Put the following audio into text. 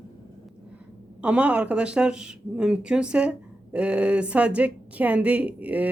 Ama arkadaşlar mümkünse sadece kendi